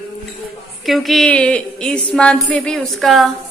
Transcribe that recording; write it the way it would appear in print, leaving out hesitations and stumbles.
क्योंकि इस मंथ में भी उसका।